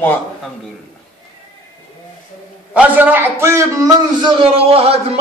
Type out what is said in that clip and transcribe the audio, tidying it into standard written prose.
الحمد لله. ازرع طيب من زغر وهد.